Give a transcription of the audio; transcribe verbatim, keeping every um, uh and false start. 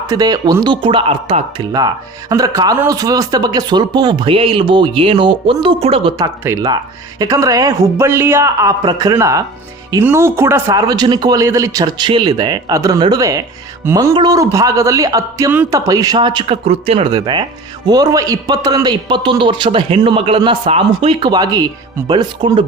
ಆಗ್ತಿದೆ ಒಂದೂ ಕೂಡ ಅರ್ಥ ಆಗ್ತಿಲ್ಲ. ಅಂದ್ರೆ ಕಾನೂನು ಸುವ್ಯವಸ್ಥೆ ಬಗ್ಗೆ ಸ್ವಲ್ಪವೂ ಭಯ ಇಲ್ವೋ ಏನೋ, ಒಂದೂ ಕೂಡ ಗೊತ್ತಾಗ್ತಾ ಇಲ್ಲ. ಯಾಕಂದ್ರೆ ಹುಬ್ಬಳ್ಳಿಯ ಆ ಪ್ರಕರಣ ಇನ್ನೂ ಕೂಡ ಸಾರ್ವಜನಿಕ ವಲಯದಲ್ಲಿ ಚರ್ಚೆಯಲ್ಲಿದೆ. ಅದರ ನಡುವೆ ಮಂಗಳೂರು ಭಾಗದಲ್ಲಿ ಅತ್ಯಂತ ಪೈಶಾಚಿಕ ಕೃತ್ಯ ನಡೆದಿದೆ. ಓರ್ವ ಇಪ್ಪತ್ತರಿಂದ ಇಪ್ಪತ್ತೊಂದು ವರ್ಷದ ಹೆಣ್ಣು ಮಗಳನ್ನ ಸಾಮೂಹಿಕವಾಗಿ ಬಳಸ್ಕೊಂಡು.